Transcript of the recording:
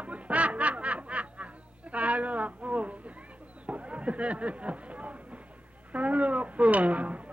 Talo ako. Talo ako.